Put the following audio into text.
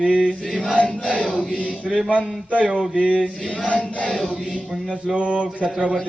श्रीमंत योगी, श्रीमंत योगी, श्रीमंत योगी, पुण्यश्लोक छत्रपती.